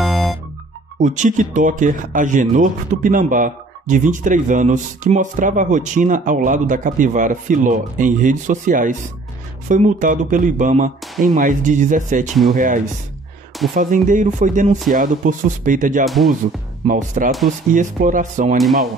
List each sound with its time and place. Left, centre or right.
0.0 s music: centre
0.9 s speech: right